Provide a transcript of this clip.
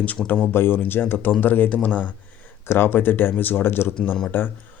ఎంచుకుంటామో bio నుంచి అంత తొందరగా అయితే మన క్రాప్ అయితే డ్యామేజ్ కావడం జరుగుతుంది అనమాట.